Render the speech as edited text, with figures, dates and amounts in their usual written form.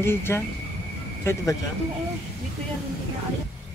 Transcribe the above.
Hindi dyan. Pwede ba dyan? Dito, oh. Dito yan. Hindi na.